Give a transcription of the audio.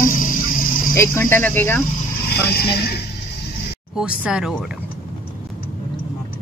1 घंटा लगेगा पहुंचने में। होसा रोड।